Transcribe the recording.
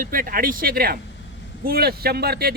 sulphate 250 gram, गूळ 100 ते